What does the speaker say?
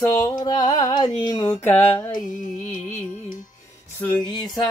空に向かい過ぎ去。